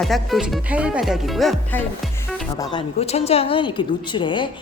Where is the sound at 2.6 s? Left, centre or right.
Centre.